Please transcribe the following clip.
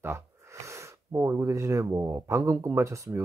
뭐 이거 대신에 뭐 방금 끝마쳤으면.